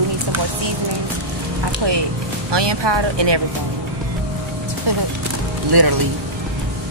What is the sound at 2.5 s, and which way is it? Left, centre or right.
Speech, right.